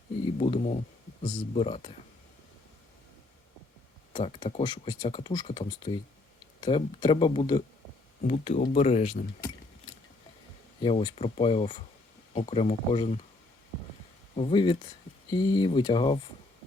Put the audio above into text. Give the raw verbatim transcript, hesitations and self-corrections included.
І будемо збирати. Так, також ось ця катушка там стоїть. Треба буде бути обережним. Я ось пропаював окремо кожен вивід і витягав.